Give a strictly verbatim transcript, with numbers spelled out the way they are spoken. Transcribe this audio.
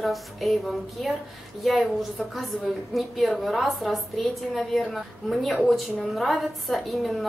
Avon Care. Я его уже заказываю не первый раз, раз третий, наверное. Мне очень он нравится именно.